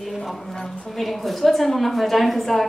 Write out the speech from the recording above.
Auch im Namen vom Medienkulturzentrum nochmal Danke sagen.